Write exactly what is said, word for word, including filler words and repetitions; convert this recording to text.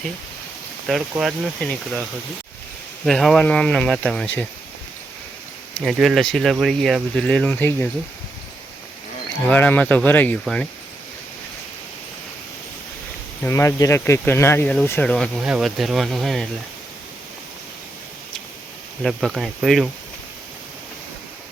તડકો આજ નથી નીકળ્યો આખો દી. ભાઈ, હવાનું આમના વાતાવરણ છે. જો એટલે શીલા પડી ગયા, આ બધું લીલું થઈ ગયું હતું. વાડામાં તો ભરાઈ ગયું પાણી. મારે જરાક કંઈક નારિયેળ ઉછાળવાનું હે, વધારવાનું હે ને, એટલે લગભગ કાંઈ પડ્યું.